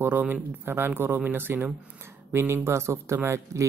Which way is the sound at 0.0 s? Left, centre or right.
Right.